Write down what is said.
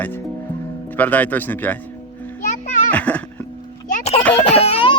Тепер дай точно 5. Я так. Я так.